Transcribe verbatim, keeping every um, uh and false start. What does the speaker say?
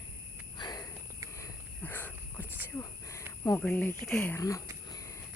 കുറച്ച് മുകളിലേക്ക് കയറണം.